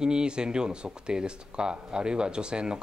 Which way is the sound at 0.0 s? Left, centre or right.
Right.